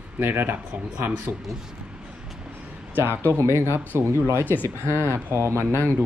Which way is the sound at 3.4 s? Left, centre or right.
Right.